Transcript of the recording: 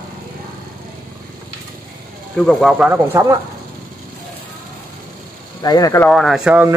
Kêu gột gột là nó còn sống á. Đây là cái lo nè, sơn.